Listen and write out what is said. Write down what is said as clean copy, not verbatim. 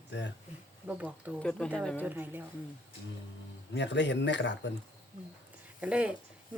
เด้อ บ่บอกตัว จดไว้ให้ แต่ว่าจดให้แล้ว เมียก็เลยเห็นในกระดาษเพิ่น ก็เลย